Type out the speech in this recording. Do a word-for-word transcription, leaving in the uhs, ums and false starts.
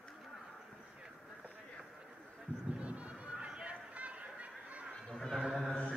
На татами номер шесть.